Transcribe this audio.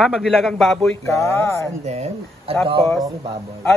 Magnilagang baboy ka. Yes, and then, adobong baboy.